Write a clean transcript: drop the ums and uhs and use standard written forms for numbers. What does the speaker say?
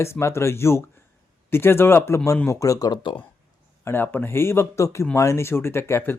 मात्र युग तिच्याजवळ आपलं मन मोकळं करतो आणि आपण हेही बघतो की मालिनी शेवटी त्या कॅफेत.